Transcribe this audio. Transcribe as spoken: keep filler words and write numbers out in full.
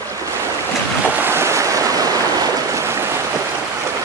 (no speech)